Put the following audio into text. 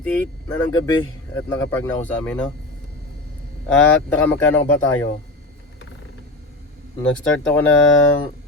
8 na ng gabi at nakapark na ako sa amin, no? At nakamagkano ba tayo? Nag-start ako ng